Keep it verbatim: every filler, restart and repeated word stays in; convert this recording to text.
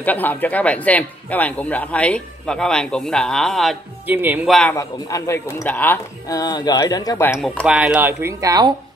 Kết hợp cho các bạn xem, các bạn cũng đã thấy và các bạn cũng đã chiêm nghiệm qua, và cũng anh Phi cũng đã uh, gửi đến các bạn một vài lời khuyến cáo.